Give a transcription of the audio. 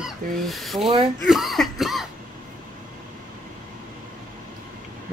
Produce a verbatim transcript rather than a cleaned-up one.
Three, four.